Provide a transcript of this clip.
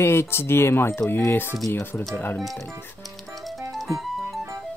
HDMI と USB がそれぞれあるみたいです。はい。